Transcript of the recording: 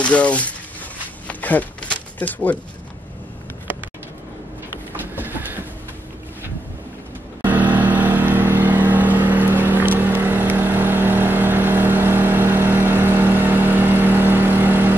Go cut this wood.